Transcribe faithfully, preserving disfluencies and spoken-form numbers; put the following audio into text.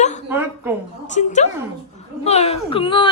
맛있어. 진짜? 헐, 궁금해.